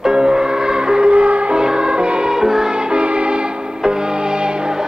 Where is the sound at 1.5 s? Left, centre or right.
Right.